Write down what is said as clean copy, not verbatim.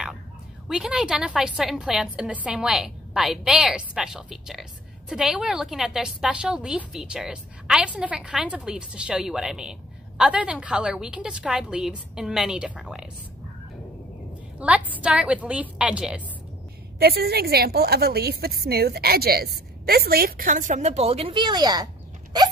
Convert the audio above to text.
We can identify certain plants in the same way by their special features. Today we're looking at their special leaf features. I have some different kinds of leaves to show you what I mean. Other than color, we can describe leaves in many different ways. Let's start with leaf edges. This is an example of a leaf with smooth edges. This leaf comes from the bougainvillea. This